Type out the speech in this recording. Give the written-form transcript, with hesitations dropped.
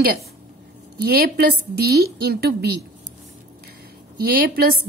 இங்க A plus D into B, A plus.